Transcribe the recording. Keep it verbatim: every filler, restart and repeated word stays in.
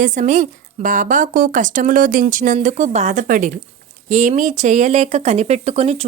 ఉద్దేశమే బాబాకు కష్టములో దించినందుకు బాధపడిరి. ఏమీ చేయలేక కనిపెట్టుకుని.